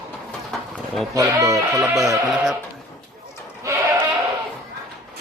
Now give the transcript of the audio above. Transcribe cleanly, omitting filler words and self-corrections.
โอ้พอระเบิดพอระเบิดมาแล้วครับ